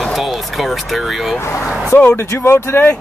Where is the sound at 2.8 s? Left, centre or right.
Left.